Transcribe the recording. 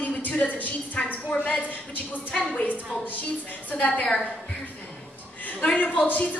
With 2 dozen sheets times 4 beds, which equals 10 ways to fold the sheets so that they're perfect. Learning to fold sheets.